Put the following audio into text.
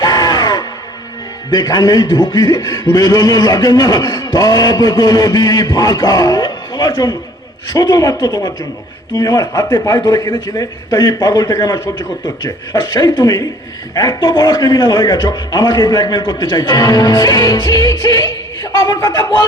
যেখানেই ঢুকি বেরোনো লাগে না, তব করে দিই ফাঁকা। তোমার জন্য, শুধুমাত্র তোমার জন্য। তুমি আমার হাতে পায়ে ধরে কেঁদেছিলে, তাই এই পাগলটাকে আমার সহ্য করতে হচ্ছে। আর সেই তুমি এত বড় ক্রিমিনাল হয়ে গেছো, আমাকে ব্ল্যাকমেল করতে চাইছো। ছি ছি ছি, অমন কথা বল।